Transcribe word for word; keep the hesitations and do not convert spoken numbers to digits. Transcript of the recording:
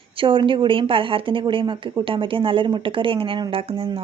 ചോറിന്റെ കൂടെയും പലഹാരത്തിന്റെ കൂടെയും ഒക്കെ കൂട്ടാൻ പറ്റിയ നല്ലൊരു മുട്ടക്കറി എങ്ങനെയാണ് ഉണ്ടാക്കുന്നതെന്ന്.